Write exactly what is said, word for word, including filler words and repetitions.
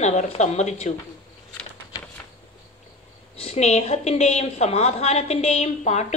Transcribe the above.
അവർ സമ്മതിച്ചു. സ്നേഹത്തിന്റെയും സമാധാനത്തിന്റെയും പാട്ടു.